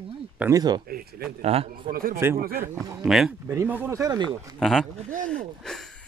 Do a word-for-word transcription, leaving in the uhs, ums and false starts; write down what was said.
Permiso. Excelente. Ajá. Vamos a conocer, vamos Sí. a conocer. Mira. Venimos a conocer, amigo. Ajá.